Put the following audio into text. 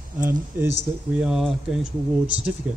Is that we are going to award certificates.